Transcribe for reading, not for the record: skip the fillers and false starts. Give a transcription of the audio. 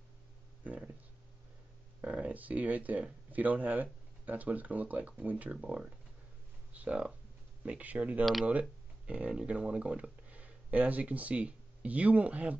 There it is. Alright, see right there. If you don't have it, that's what it's going to look like, Winterboard. So, make sure to download it, and you're going to want to go into it. And as you can see, you won't have